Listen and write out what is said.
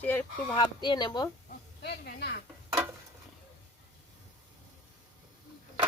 একটু ভাপ দিয়ে নেব।